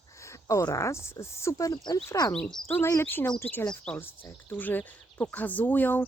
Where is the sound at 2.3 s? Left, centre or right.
Centre.